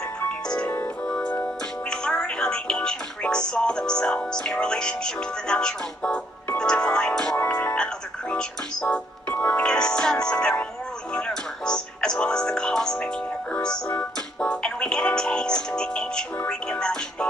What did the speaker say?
That produced it. We learn how the ancient Greeks saw themselves in relationship to the natural world, the divine world, and other creatures. We get a sense of their moral universe as well as the cosmic universe. And we get a taste of the ancient Greek imagination.